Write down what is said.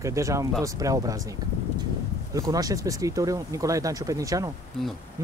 Că deja am fost prea obraznic. Îl cunoașteți pe scriitorul Nicolae Danciu Petniceanu? Nu.